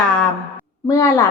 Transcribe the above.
าม เมื่อหลับ